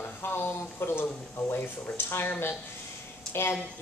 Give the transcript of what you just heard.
A home, put a little away for retirement. And